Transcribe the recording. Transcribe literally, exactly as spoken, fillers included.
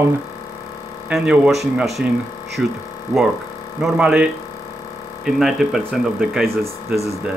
And your washing machine should work. Normally, in ninety percent of the cases, this is the